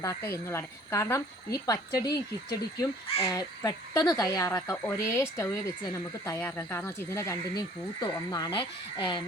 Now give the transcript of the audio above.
ഉണ്ടാക്കുക എന്നുള്ളതാണ്. കാരണം ഈ പച്ചടിയും കിച്ചടിക്കും പെട്ടെന്ന് തയ്യാറാക്കാം. ഒരേ സ്റ്റൗവിൽ വെച്ച് തന്നെ നമുക്ക് തയ്യാറാക്കാം. കാരണം വെച്ചാൽ ഇതിനെ രണ്ടിന്റെയും കൂട്ട് ഒന്നാണ്.